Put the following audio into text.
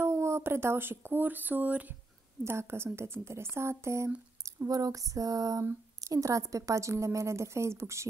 Eu predau și cursuri, dacă sunteți interesate. Vă rog să intrați pe paginile mele de Facebook și